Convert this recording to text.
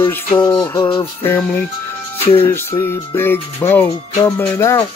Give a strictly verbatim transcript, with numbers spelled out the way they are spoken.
For her family. Seriously, Big Bo coming out.